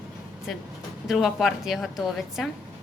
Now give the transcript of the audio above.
Це друга партія готовиться.